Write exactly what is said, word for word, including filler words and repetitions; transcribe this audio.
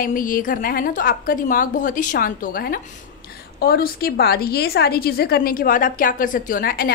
में ये करना है ना, तो आपका दिमाग बहुत ही शांत होगा, है ना। और उसके बाद ये सारी चीज़ें करने के बाद आप क्या कर सकते हो ना।